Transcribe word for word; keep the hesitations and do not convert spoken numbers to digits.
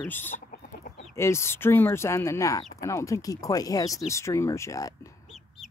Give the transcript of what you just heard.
Is streamers on the neck. I don't think he quite has the streamers yet.